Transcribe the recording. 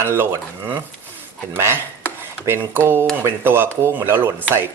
หลน เห็นไหมเป็นกุ้งเป็นตัวกุ้งเหมือนเราหล่นใส่